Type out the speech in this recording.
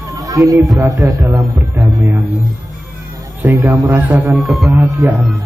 Kini berada dalam perdamaian sehingga merasakan kebahagiaan.